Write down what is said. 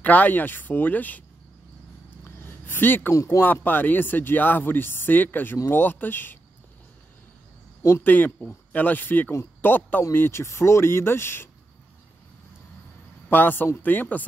Caem as folhas, ficam com a aparência de árvores secas, mortas. Um tempo elas ficam totalmente floridas. Passa um tempo,